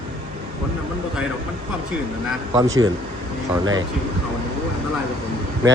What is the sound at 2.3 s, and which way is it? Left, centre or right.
Speech, centre.